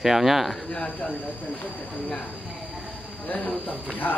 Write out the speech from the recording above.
Xem nhá.